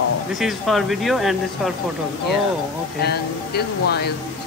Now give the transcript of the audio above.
This is for video and this for photos. Yeah. Oh, okay. And this one is.